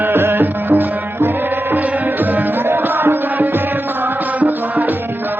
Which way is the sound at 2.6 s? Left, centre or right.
Right.